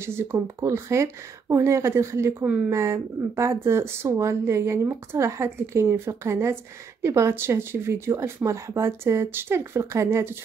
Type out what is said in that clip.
يجازيكم بكل خير. وهنا غادي نخليكم بعض الصور، يعني مقترحات اللي كاينين في القناة. اللي باغا تشاهد شي فيديو الف مرحبا، تشترك في القناة.